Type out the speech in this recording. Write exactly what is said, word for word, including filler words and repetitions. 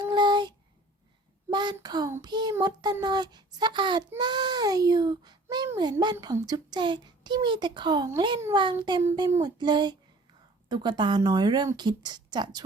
เลย บ้านของพี่มดตะนอยสะอาดน่าอยู่ ไม่เหมือนบ้านของจุ๊บแจงที่มีแต่ของเล่นวางเต็มไปหมดเลย ตุ๊กตาน้อยเริ่มคิดจะ